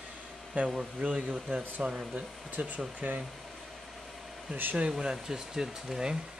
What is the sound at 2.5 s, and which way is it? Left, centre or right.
Speech, right.